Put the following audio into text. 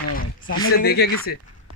किससे देखे किससे?